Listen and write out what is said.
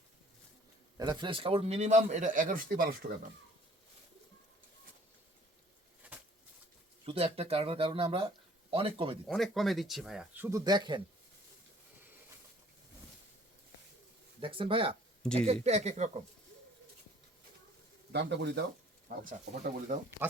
এটা ফ্রেশ কাপড়, মিনিমাম এটা 1100 থেকে 1200 টাকা দাম। শুধু একটা কারণের কারণে আমরা অনেক কমে দিচ্ছি। অনেক কমে দিচ্ছি ভাইয়া, শুধু দেখেন, দেখছেন ভাইয়া? এক একটা এক এক রকম। দামটা বলে দাও। আচ্ছা। অফারটা বলে দাও।